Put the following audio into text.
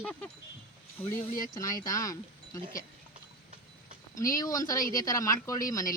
ಹುಳಿ ಹುಳಿಯಾಗಿ ಚೆನ್ನಾಗೈತಾ? ಅದಕ್ಕೆ ನೀವು ಒಂದ್ಸಲ ಇದೇ ಥರ ಮಾಡ್ಕೊಳ್ಳಿ ಮನೇಲಿ.